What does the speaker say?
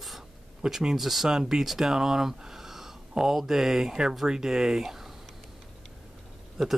which means the sun beats down on them all day, every day that the